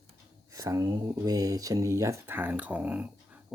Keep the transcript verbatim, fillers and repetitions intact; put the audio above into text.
สังเวชนียสถานของ